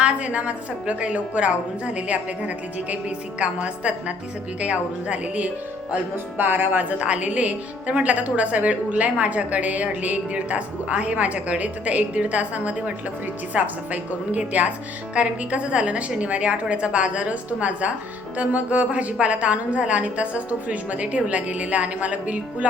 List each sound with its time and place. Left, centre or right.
0.0 s a woman's voice: right
6.3 s a woman's voice: right